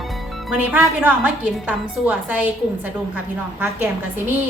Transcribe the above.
มื้อนี้พาพี่น้องมากินตำซั่วใส่กุ้งสะดุ้งค่ะพี่น้องผักแกมกะสิมี